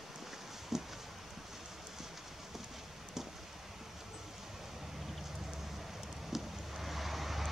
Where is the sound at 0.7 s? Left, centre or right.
Centre.